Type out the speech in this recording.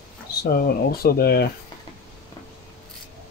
So also the